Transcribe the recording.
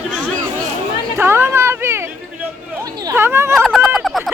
Tamam abi. Tamam olur.